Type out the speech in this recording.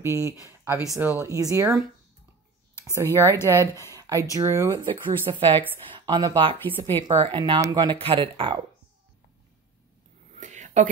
Be obviously a little easier. So here I drew the crucifix on the black piece of paper, and now I'm going to cut it out.